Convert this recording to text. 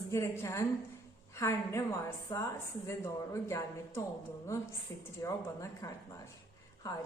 Gereken her ne varsa size doğru gelmekte olduğunu hissettiriyor bana kartlar. Harika.